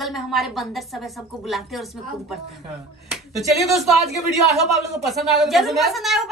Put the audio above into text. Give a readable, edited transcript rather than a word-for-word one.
में हमारे बंदर सब है, सबको बुलाते हैं और उसमें कूद पड़ते हैं। हाँ। तो चलिए दोस्तों, आज के video I hope आप लोगों को पसंद आएगा। जरूर पसंद आएगा।